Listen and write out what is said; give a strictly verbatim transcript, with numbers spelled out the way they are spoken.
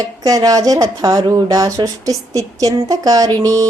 చక్రరాజరథారూఢ సృష్టిస్థిత్యంతకారిణి.